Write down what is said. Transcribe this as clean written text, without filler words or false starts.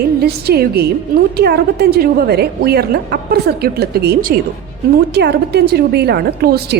List ചെയ്യുകയും 165 രൂപ വരെ ഉയർന്ന് അപ്പർ സർക്യൂട്ടിലെത്തുകയും ചെയ്തു. 165 രൂപയിലാണ് ക്ലോസ് ചെയ്തത്.